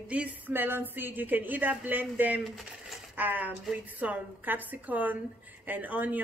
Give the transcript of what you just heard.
This melon seed, you can either blend them with some capsicum and onion.